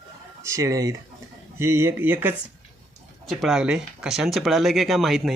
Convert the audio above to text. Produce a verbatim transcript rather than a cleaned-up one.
शेळ्या आहेत. हे एक एकच चिपळागले, कशाने चिपळालं की काय माहीत नाही.